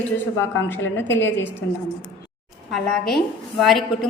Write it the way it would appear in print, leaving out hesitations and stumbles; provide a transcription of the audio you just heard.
శుభాకాంక్షలను తెలియజేస్తున్నాము. అలాగే వారి కుటుంబ.